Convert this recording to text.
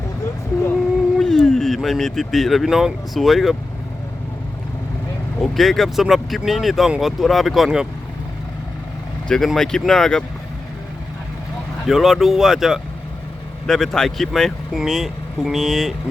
อุ้ยไม่มีติติเลยพี่น้องสวยครับ โอเคครับสำหรับคลิปนี้นี่ต้องขอตัวลาไปก่อนครับ เจอกันใหม่คลิปหน้าครับ เดี๋ยวรอดูว่าจะได้ไปถ่ายคลิปไหมพรุ่งนี้